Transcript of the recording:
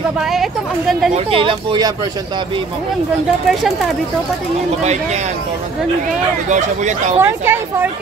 Babae, itong ang ganda nito. 4K lang po yan, Persian Tabby. Ay, ang ganda. Persian tabby to. Patingin. Mabait yan. 4 months. Ganda. Negotiable yan, tawag 4K, 4K.